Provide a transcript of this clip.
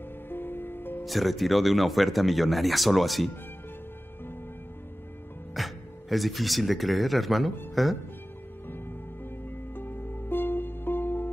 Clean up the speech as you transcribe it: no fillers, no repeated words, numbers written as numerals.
Se retiró de una oferta millonaria solo así. Es difícil de creer, hermano, ¿eh?